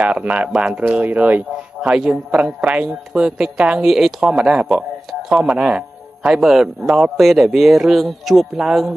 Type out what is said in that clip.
រណាបានរឿយរឿយ ហើយយើងប្រឹងប្រែងធ្វើកិច្ចការងារអីធម្មតាបង ធម្មតា។ ហើយបើដល់ពេលដែលវារឿងជួបឡើង។